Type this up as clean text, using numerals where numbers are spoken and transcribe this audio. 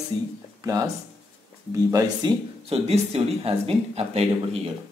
C plus B by C. So this theory has been applied over here.